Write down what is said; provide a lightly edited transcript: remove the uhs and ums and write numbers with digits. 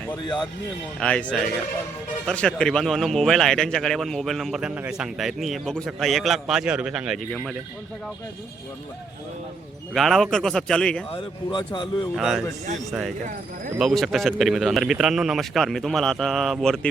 पर याद नहीं है मोबाइल. ऐसा आहे का? तर शेतकरी बांधवांनो, मोबाईल आहे त्यांच्याकडे, पण मोबाईल नंबर त्यांना काही सांगता येत नाही. बघू शकता, 1,05,000 रुपये सांगायची किंमत आहे. गाडा वक्कर को सब चालू आहे का? अरे, पूरा चालू है, उधार भेटतील. असं आहे का? तर बघू शकता शेतकरी मित्रांनो. तर मित्रांनो, नमस्कार. मी तुम्हाला आता वरती.